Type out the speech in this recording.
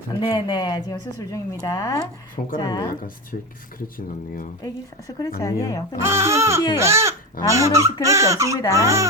네네, 지금 수술 중입니다. 자. 손가락에 약간 스크래치 났네요. 애기 스크래치 아니에요. 아니에요. 그냥 피해요. 아무런 스크래치 없습니다.